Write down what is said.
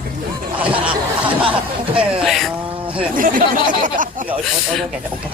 그러니까 어려운 게 아니라 오빠.